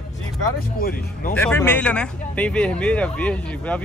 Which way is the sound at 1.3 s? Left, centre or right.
Centre.